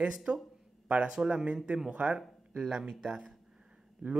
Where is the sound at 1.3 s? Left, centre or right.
Right.